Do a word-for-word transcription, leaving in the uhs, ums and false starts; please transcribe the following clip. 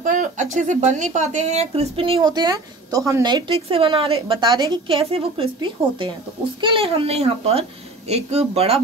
पर अच्छे से बन नहीं पाते हैं या क्रिस्पी नहीं होते हैं, तो हम नई ट्रिक से बना रहे बता रहे हैं कि कैसे वो क्रिस्पी होते हैं। तो उसके लिए हमने यहाँ पर एक बड़ा।